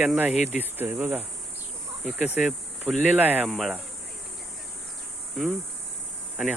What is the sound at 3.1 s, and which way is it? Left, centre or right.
Speech, right.